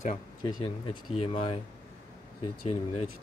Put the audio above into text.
这样接线 HDMI，直接接你们的。